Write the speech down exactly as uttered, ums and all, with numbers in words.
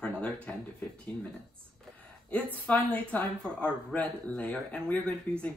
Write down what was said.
For another ten to fifteen minutes. It's finally time for our red layer, and we are going to be using